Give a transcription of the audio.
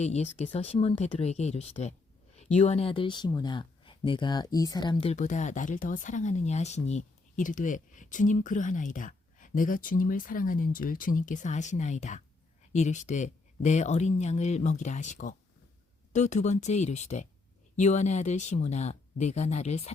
예수께서 시몬 베드로에게 이르시되 요한의 아들 시몬아, 내가 이 사람들보다 나를 더 사랑하느냐 하시니 이르되 주님 그러하나이다. 내가 주님을 사랑하는 줄 주님께서 아시나이다. 이르시되 내 어린 양을 먹이라 하시고 또 두 번째 이르시되 요한의 아들 시몬아, 내가 나를